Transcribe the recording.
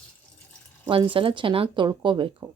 ಒಂದು ಸಲ ಚೆನ್ನಾಗಿ ತೊಳ್ಕೊಬೇಕು.